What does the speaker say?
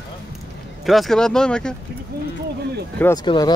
Краска родной mi, aka? Краска lar.